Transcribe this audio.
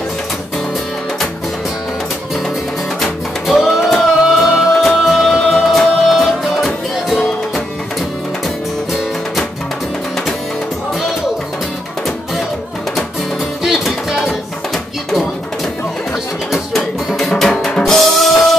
Oh, Digitalis. Keep going. Just keep it straight.